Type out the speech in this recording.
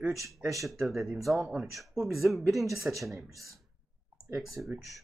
3 eşittir dediğim zaman 13. Bu bizim birinci seçeneğimiz. Eksi 3.